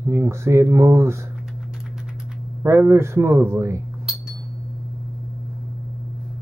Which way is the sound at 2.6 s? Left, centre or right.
Right.